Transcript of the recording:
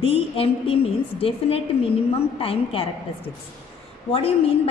DMT means definite minimum time characteristics. What do you mean by